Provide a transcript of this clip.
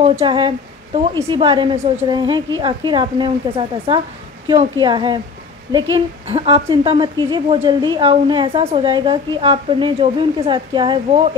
पहुंचा है। तो वो इसी बारे में सोच रहे हैं कि आखिर आपने उनके साथ ऐसा क्यों किया है। लेकिन आप चिंता मत कीजिए, बहुत जल्दी उन्हें एहसास हो जाएगा कि आपने जो भी उनके साथ किया है वो।